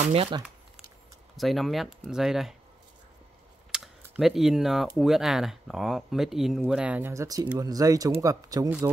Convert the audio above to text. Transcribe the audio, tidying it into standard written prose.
5m này, dây 5m, dây đây. Made in USA này, đó, made in USA nhá, rất xịn luôn. Dây chống gập, chống rối.